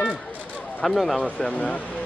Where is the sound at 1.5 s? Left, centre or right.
Left.